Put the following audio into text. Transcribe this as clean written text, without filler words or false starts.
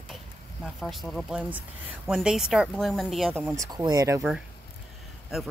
My first little blooms. When these start blooming, the other ones quit over.